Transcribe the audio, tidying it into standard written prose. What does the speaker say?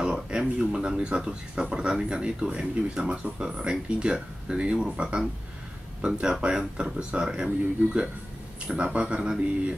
Kalau MU menang di satu sisa pertandingan itu, MU bisa masuk ke rank 3, dan ini merupakan pencapaian terbesar MU juga. Kenapa? Karena di